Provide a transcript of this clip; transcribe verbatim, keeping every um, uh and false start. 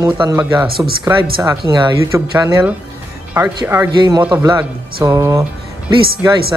Kalimutan mag-subscribe sa aking uh, YouTube channel, Archie R J Motovlog. So please guys,